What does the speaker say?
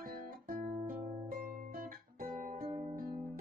(no speech)